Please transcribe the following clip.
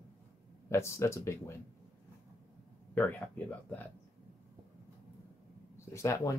That's a big win. Very happy about that. So there's that one.